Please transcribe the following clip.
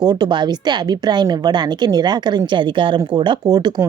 Court భావిస్తే అభిప్రాయం ఇవ్వడానికి నిరాకరించే అధికారం కూడా కోర్టుకు.